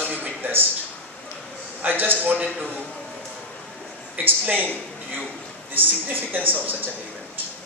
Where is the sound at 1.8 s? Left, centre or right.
Right.